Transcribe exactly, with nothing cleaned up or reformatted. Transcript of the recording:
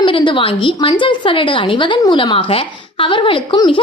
இருந்து வாங்கி மஞ்சள் சரடு அணிவதன் மூலமாக அவர்களுக்கும் மிக.